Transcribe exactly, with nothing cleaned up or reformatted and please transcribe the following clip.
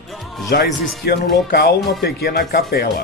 Já existia no local uma pequena capela.